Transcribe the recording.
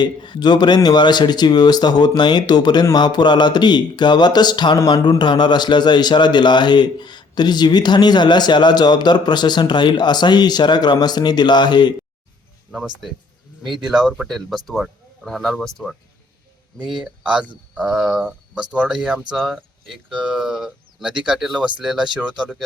जोपर्यंत निवारा शेडची व्यवस्था होत नाही तोपर्यंत महापूर आला तरी गावातच ठाण मांडून राहणार असल्याचा इशारा दिला आहे. तरी जीवितहानी झाल्यास याला जबाबदार प्रशासन राहील, असाही इशारा ग्रामस्थांनी दिला आहे. नमस्ते, मी दिलावर पटेल, बस्तवाड, राहणार बस्तवाड. मी आज बस्तवाड हे आमचा एक नदीकाठेला वसलेला शिरोळ तालुक्यात.